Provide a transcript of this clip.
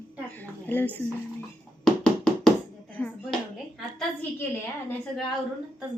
टाकला. लसूण. असू द्या, तर असं बनवले, आत्ताच हे केले आणि सगळं आवरून आत्ताच.